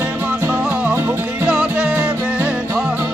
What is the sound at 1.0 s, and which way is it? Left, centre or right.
Music, right.